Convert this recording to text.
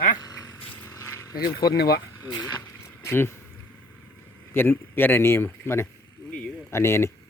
ฮะ ไม่ใช่คนนี่วะ เปลี่ยนอันนี้มาเนี่ย ดีอยู่ อันนี้